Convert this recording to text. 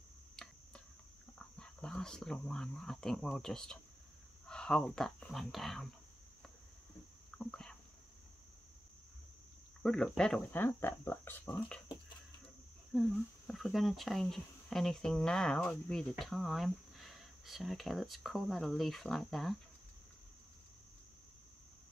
On that last little one, I think we'll just hold that one down. Okay. Would look better without that black spot. Oh, if we're going to change anything now, it would be the time. So, okay, let's call that a leaf like that.